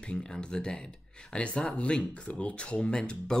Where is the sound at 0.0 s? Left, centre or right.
Centre.